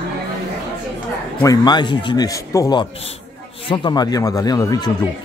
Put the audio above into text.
Com a imagem de Nestor Lopes, Santa Maria Madalena, 21 de outubro.